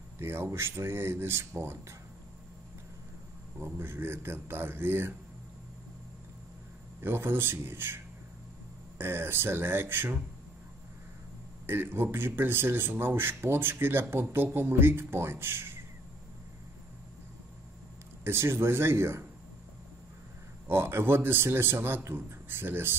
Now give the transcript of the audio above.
Tem algo estranho aí nesse ponto. Vamos ver, tentar ver. Eu vou fazer o seguinte. Selection. Vou pedir para ele selecionar os pontos que ele apontou como leak points. Esses dois aí, ó. Ó, eu vou desselecionar tudo. Seleção.